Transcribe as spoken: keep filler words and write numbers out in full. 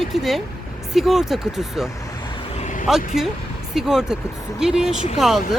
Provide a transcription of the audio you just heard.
De sigorta kutusu. Akü sigorta kutusu. Geriye şu kaldı.